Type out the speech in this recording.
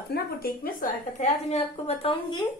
अपना बुटीक में स्वागत है। आज मैं आपको बताऊंगी।